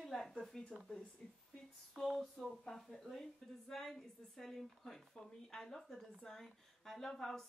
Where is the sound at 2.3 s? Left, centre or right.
Centre.